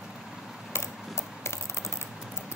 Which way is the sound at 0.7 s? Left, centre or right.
Left.